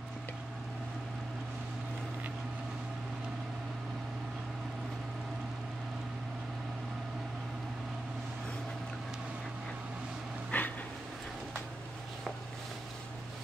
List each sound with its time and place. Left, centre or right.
10.5 s dog: left